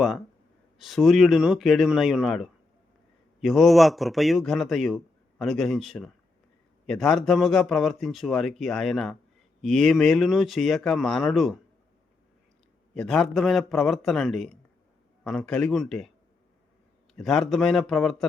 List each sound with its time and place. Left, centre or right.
0.8 s speech: centre
12.9 s a man's voice: centre
17.2 s speech: centre